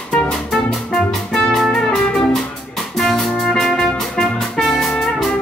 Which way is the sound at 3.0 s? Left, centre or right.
Centre.